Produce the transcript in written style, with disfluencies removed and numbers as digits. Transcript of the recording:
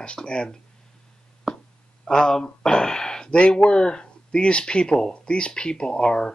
And they were these people. These people are.